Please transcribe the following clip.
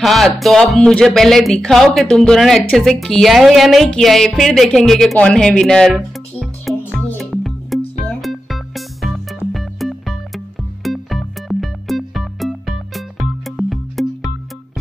हाँ तो अब मुझे पहले दिखाओ कि तुम दोनों ने अच्छे से किया है या नहीं किया है, फिर देखेंगे कि कौन है विनर। ठीक है, ये देखिए।